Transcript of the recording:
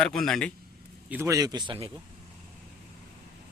వరకు ఉందండి. ఇది కూడా చూపిస్తాను మీకు.